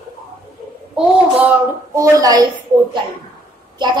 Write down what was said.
O world, O life, O time. क्या?